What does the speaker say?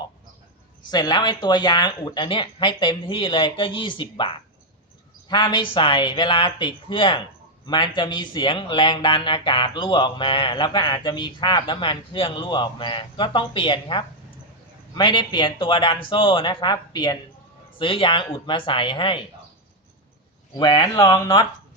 เสร็จแล้วไอ้ตัวยางอุดอันเนี้ยให้เต็มที่เลยก็ 20 บาท ถ้าไม่ใส่เวลาติดเครื่อง มันจะมีเสียงแรงดันอากาศรั่วออกมา แล้วก็อาจจะมีคราบน้ำมันเครื่องรั่วออกมา ก็ต้องเปลี่ยนครับ ไม่ได้เปลี่ยนตัวดันโซ่นะครับ เปลี่ยนซื้อยางอุดมาใส่ให้ แหวนรองน็อต